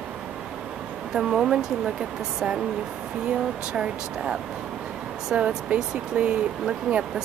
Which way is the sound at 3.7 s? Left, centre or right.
Centre.